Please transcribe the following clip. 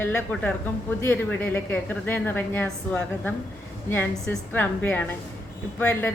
എല്ലാ കൂട്ടുകാർക്കും പുതിയൊരു വീഡിയോയിലേക്ക് ഹൃദയം നിറഞ്ഞ സ്വാഗതം. ഞാൻ സിസ്റ്റർ അംബയാണ്. ഇപ്പോൾ എല്ലാവരും